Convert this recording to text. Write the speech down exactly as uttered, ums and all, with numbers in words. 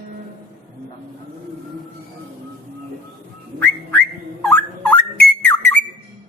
(no speech)